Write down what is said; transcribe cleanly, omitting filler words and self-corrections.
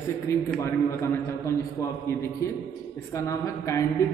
ऐसे क्रीम के बारे में बताना चाहता हूँ जिसको आप ये देखिए, इसका नाम है कैंडिड।